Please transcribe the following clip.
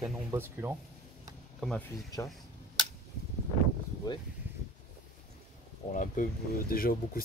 Canon basculant, comme un fusil de chasse. Vous ouvrez. On l'a un peu déjà beaucoup.